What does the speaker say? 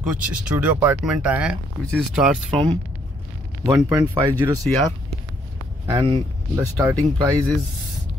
कुछ studio apartment आए हैं which is starts from 1.50 CR and the starting price is।